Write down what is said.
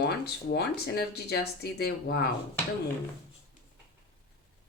Wands energy ಜಾಸ್ತಿ ಇದೆ. Wow, the Moon.